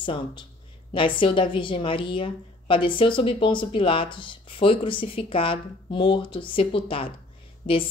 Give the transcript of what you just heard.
Santo. Nasceu da Virgem Maria, padeceu sob Pôncio Pilatos, foi crucificado, morto, sepultado.